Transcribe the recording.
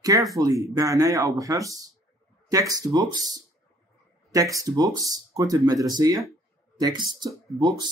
Carefully بعناية أو بحرص. Textbooks، textbooks كتب مدرسية، textbooks.